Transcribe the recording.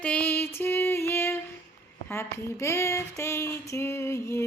To you. Happy birthday to you.